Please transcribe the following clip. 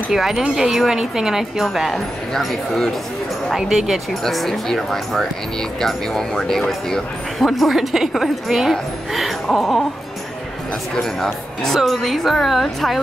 You. I didn't get you anything and I feel bad. You got me food. I did get you food. That's the key to my heart, and you got me one more day with you. One more day with me? Yeah. Oh. That's good enough. So these are Tyler.